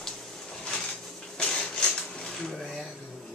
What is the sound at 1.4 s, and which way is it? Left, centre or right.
Dishes, centre.